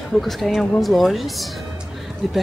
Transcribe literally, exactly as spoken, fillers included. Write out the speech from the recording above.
O Lucas quer ir em algumas lojas de